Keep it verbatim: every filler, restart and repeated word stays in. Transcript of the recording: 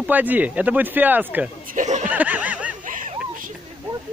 Упади, это будет фиаско.